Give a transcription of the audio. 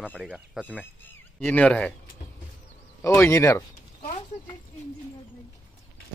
पड़ेगा सच में। इंजीनियर है ओ इंजीनियर। कौन से चीज की इंजीनियर भाई?